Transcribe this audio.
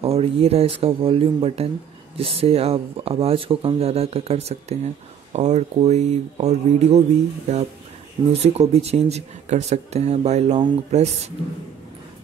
और ये रहा इसका वॉल्यूम बटन, जिससे आप आवाज़ को कम ज़्यादा कर सकते हैं और कोई और वीडियो भी या म्यूज़िक को भी चेंज कर सकते हैं by long press.